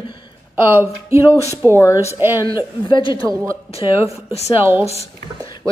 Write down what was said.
of endospores and vegetative cells.